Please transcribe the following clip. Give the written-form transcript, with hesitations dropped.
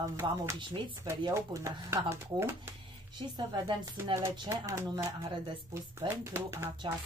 V-am obișnuit, sper eu, până acum. Și să vedem sinele ce anume are de spus pentru această.